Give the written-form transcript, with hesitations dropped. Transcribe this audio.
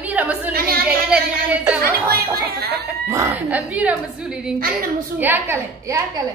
Amiira mas-uul idinka. Amiira mas-uul idinka. Yaa kale, yaa kale.